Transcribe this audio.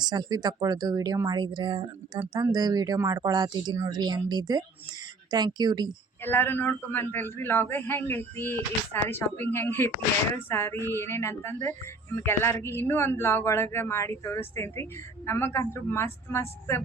Selfie ತಕ್ಕೊಳ್ಳೋದು video ಮಾಡಿದ್ರೆ ಅಂತಂದು video ಮಾಡ್ಕೊಳತ್ತಿದ್ವಿ ನೋಡ್ರಿ ಅಂಗಡಿದು. Thank you ರೀ. ಎಲ್ಲರೂ ನೋಡ್ಕೊಂಬಂದ್ರಲ್ರಿ ಲಾಗ್ ಹೆಂಗೈತಿ, ಈ ಸಾರಿ ಶಾಪಿಂಗ್ ಹೆಂಗೈತಿ, ಯಾವ್ಯಾವ ಸಾರಿ ಏನೇನು ಅಂತಂದು ನಿಮ್ಗೆಲ್ಲರಿಗೆ ಇನ್ನೂ ಒಂದು ಲಾಗ್ ಒಳಗೆ ಮಾಡಿ ತೋರಿಸ್ತೇನೆ ರೀ. ನಮಗಂತೂ ಮಸ್ತ್ ಮಸ್ತ್.